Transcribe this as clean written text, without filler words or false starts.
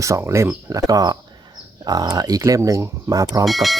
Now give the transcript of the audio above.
2 เล่ม แล้วก็ อีกเล่มหนึ่งมาพร้อมกับ